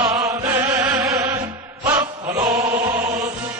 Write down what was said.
れバッファローズ。